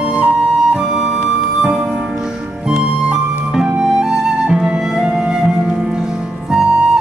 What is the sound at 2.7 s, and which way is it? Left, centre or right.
Music, centre.